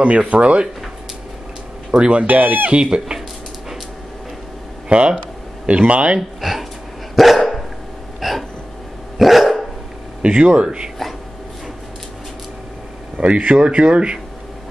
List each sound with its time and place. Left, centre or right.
0.3 s speech: right
1.9 s speech: right
2.2 s speech: right
2.7 s speech: right
4.8 s speech: right
6.4 s speech: centre
7.2 s dog: centre
8.2 s a sound: centre
9.2 s dog: centre
10.2 s speech: right
13.2 s speech: right